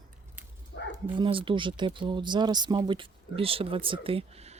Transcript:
Бо в нас дуже тепло. От зараз, мабуть, більше 20.